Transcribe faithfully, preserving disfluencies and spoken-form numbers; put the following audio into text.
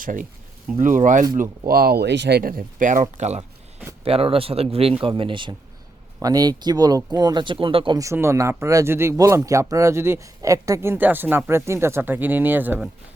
Sari, blue, royal blue, wow. এই শাড়িটাতে parrot colour, প্যারটের সাথে green combination. মানে কি বলবো, কোনোটা হচ্ছে কোনোটা কম সুন্দর না। আপনারা যদি বললাম কি, আপনারা যদি একটা কিনতে আসেন, আপনারা তিনটা চারটা কিনে নিয়ে যাবেন।